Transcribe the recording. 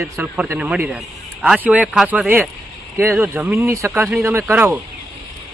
Sulphur તેને મળી રહે. આ સિવાય એક ખાસ વાત એ કે જો જમીનની ચકાસણી તમે કરાવો.